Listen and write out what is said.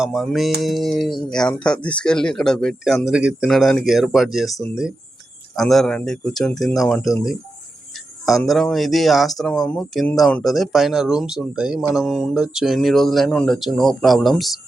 Mummy అంతా తీసుకెళ్ళి ఇక్కడ పెట్టి అందరికి తినడానికి ఏర్పాటు చేస్తుంది. అందరు రండి కూర్చొని తిందాం అంటుంది. అందరం ఇది ఆశ్రమము కింద ఉంటది, పైన రూమ్స్ ఉంటాయి. మనం ఉండొచ్చు, ఎన్ని రోజులైనా ఉండొచ్చు, నో ప్రాబ్లమ్స్.